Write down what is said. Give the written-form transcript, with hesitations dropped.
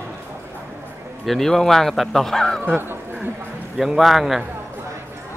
เดี๋ยวนี้ว่างๆตัดต่อ ยังว่างอ่ะ